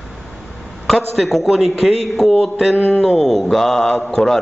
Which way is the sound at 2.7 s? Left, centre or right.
Left.